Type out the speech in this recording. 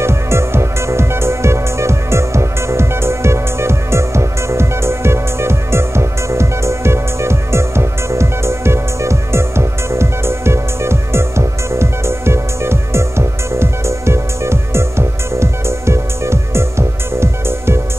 (no speech)